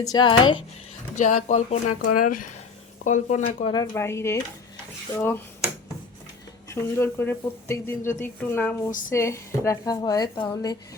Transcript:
যায় যা কল্পনা করার বাইরে। তো সুন্দর করে প্রত্যেক দিন যদি একটু না মুছে রাখা হয় তাহলে।